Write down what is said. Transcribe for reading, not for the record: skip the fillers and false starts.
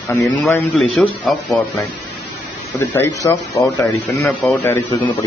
And environmental issues of power plant. The types of power tariff, என்ன power tariff இருக்குன்னு.